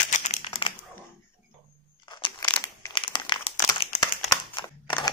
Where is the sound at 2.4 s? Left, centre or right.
Centre.